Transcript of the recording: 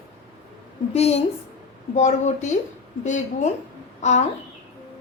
Beans, বরবটি, বেগুন আর।